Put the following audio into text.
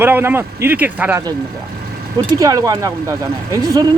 뭐라고 하냐면 이렇게 달아져 있는 거야. 어떻게 알고 왔냐고 한다잖아요. 엔진 소리는.